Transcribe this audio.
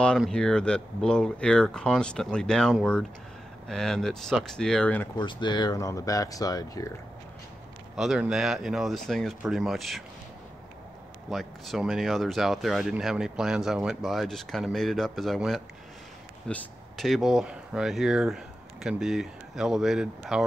Bottom here that blow air constantly downward, and that sucks the air in, of course, there and on the back side here. Other than that, you know, this thing is pretty much like so many others out there. I didn't have any plans I went by. I just kind of made it up as I went. This table right here can be elevated however.